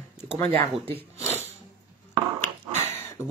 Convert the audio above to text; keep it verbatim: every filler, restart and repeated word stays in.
Comment il a roté.